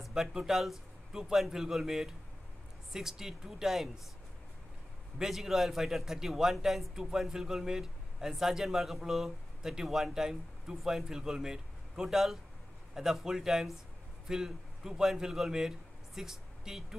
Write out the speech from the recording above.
But total 2 point field goal made 62 times. Beijing Royal Fighter 31 times 2 point field goal made, and Sergeant Marco Polo 31 times 2 point field goal made. Total at the full times 2 point field goal made 62.